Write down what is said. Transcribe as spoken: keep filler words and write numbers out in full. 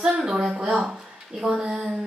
쓴 노래고요. 이거는.